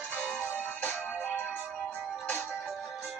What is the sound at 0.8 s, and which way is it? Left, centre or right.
Music, left.